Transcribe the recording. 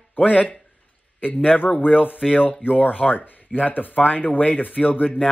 Go ahead. It never will fill your heart. You have to find a way to feel good now.